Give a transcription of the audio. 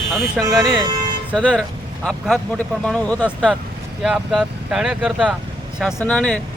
अनुषंगाने सदर अपघात मोठ्या प्रमाणावर होत असतात. या अपघात टाळण्याकरता शासनाने.